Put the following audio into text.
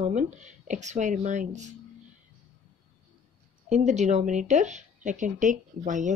Common, xy remains. In the denominator, I can take y.